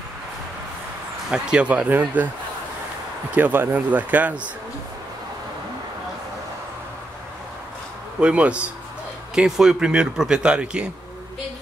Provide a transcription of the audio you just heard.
Aqui a varanda. Aqui a varanda da casa. Oi, moço. Quem foi o primeiro proprietário aqui?